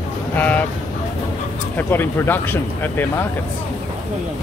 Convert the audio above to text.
Have got in production at their markets.